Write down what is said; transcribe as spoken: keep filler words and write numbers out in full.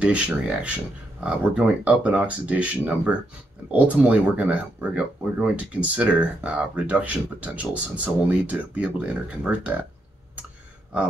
Reaction. Uh, we're going up an oxidation number, and ultimately we're gonna we're, go, we're going to consider uh, reduction potentials, and so we'll need to be able to interconvert that. Um,